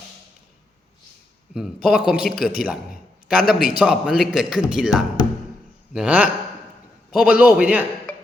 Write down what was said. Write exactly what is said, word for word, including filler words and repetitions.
เพราะว่าความคิดเกิดทีหลัง การดำริชอบมันเลยเกิดขึ้นทีหลัง นะฮะ เพราะบนโลกใบนี้